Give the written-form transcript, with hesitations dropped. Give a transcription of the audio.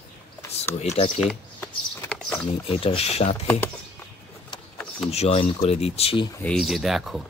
So এটাকে আমি এটার সাথে জয়েন করে দিচ্ছি। এই যে দেখো।